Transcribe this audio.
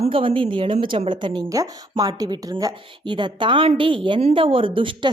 அங்கே வந்து இந்த எலுமிச்சம்பழத்தை நீங்கள் மாட்டி விட்டுருங்க. இதை தாண்டி எந்த ஒரு துஷ்ட